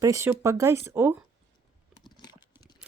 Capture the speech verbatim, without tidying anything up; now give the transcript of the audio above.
Presyo pa guys, oh.